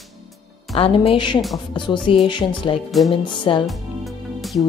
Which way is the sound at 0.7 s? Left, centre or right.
Left.